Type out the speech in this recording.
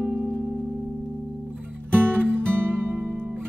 (no speech)